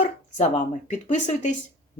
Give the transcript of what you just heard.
За вами. Підписуйтесь.